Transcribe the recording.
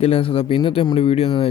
അപ്പോൾ ഇന്നത്തെ നമ്മുടെ വീഡിയോ.